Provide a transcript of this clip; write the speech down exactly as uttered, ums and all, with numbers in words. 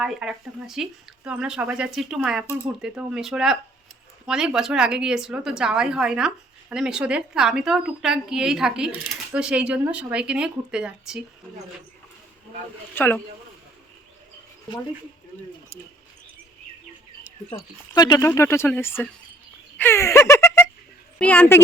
আর একটা মাসি। তো আমরা সবাই যাচ্ছি একটু মায়াপুর ঘুরতে। তো মেশোরা অনেক বছর আগে গিয়েছিলো, তো যাওয়াই হয় না মানে মেশোদের। তো আমি তো টুকটাক গিয়েই থাকি, তো সেই জন্য সবাইকে নিয়ে ঘুরতে যাচ্ছি। চলো। ওই টোটো টোটো চলে এসছে। আমি আনতে।